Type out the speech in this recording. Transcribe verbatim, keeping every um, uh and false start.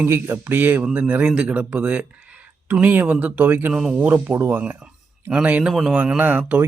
அப்படியே வந்து நிறைந்து கிடப்பது. துணியை வந்து துவைக்கணும்னு ஊற போடுவாங்க. ஆனால் என்ன பண்ணுவாங்கன்னா, துவை.